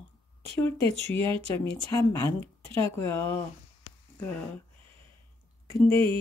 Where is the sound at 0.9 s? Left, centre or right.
Centre.